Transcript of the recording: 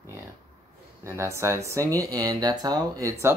Yeah. And that's how I sing it, and that's how it's up.